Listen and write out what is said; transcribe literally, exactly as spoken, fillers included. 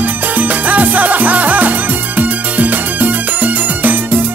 ها صلاح.